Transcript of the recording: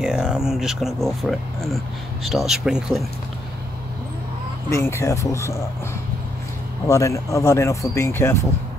Yeah, I'm just going to go for it and start sprinkling. Being careful. I've had enough of being careful.